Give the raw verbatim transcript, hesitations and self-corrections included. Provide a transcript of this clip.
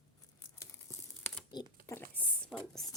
Y tres волосся.